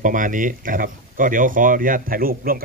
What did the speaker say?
ประมาณนี้นะครับ ก็เดี๋ยวขออนุญาตถ่ายรูปร่วมกัน